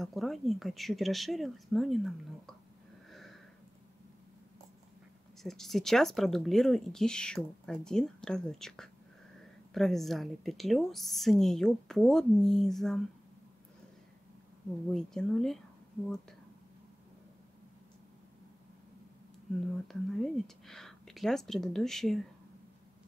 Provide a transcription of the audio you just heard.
Аккуратненько, чуть-чуть расширилась, но не намного. Сейчас продублирую еще один разочек. Провязали петлю, с нее под низом вытянули. Вот. Вот она, видите? Петля с предыдущей.